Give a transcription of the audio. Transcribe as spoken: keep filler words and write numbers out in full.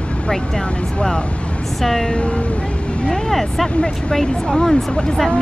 breakdown as well. So yeah, Saturn retrograde is on. So what does that mean?